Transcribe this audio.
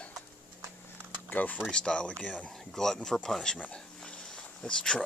Go freestyle again. Glutton for punishment. Let's try.